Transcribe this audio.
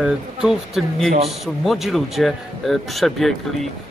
Tu w tym miejscu młodzi ludzie przebiegli.